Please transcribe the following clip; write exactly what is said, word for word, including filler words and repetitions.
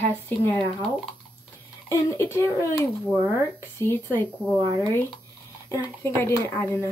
Testing it out, and it didn't really work. See, it's like watery, and I think I didn't add enough.